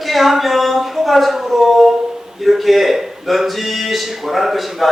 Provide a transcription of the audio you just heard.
어떻게 하면 효과적으로 이렇게 넌지시 권할 것인가.